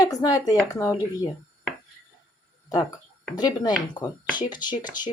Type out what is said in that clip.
Як знаєте, як на олів'є. Так, дрібненько. Чик-чик-чик.